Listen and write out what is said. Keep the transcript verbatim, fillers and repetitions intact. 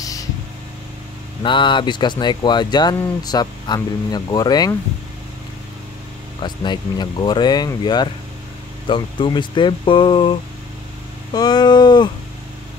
Nah, habis kas naik wajan, sap ambil minyak goreng. Kas naik minyak goreng biar tong tumis tempo. Ayo.